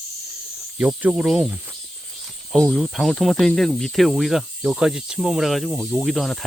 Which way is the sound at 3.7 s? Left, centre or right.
Centre.